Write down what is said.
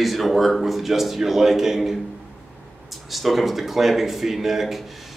Easy to work with, adjust to your liking. Still comes with the clamping feed neck.